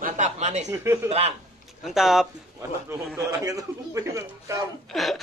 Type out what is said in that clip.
Mantap, manis, terang. Mantap. Mantap dulu orang itu.